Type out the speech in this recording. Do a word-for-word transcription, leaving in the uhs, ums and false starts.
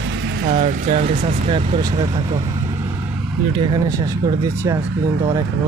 আর চ্যানেলটি সাবস্ক্রাইব করে সাথে থাকো। ভিডিওটি এখানে শেষ করে দিচ্ছি। আজকে কিন্তু অনেক।